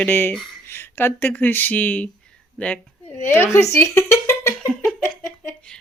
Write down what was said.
রে, কত খুশি দেখ। খুশি।